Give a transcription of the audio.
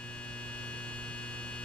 (no speech)